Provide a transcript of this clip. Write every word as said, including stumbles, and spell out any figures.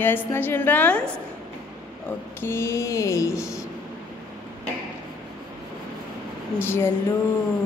Yes, na children? Okay. Yellow.